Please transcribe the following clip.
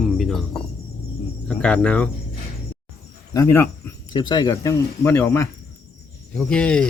พี่น้อง อากาศหนาว นะพี่น้องเชฟไส้ก็ยังบ่ได้ออกมา โอเค